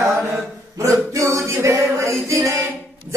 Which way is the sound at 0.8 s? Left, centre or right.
Right.